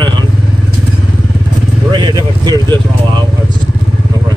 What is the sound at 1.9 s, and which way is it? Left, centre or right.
Speech, centre.